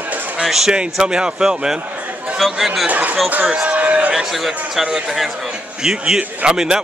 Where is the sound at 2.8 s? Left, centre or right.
Right.